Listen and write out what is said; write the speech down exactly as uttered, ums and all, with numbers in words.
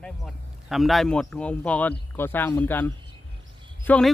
ได้หมด ทำได้หมดคุณพ่อก็ก่อสร้างเหมือนกัน ช่วงนี้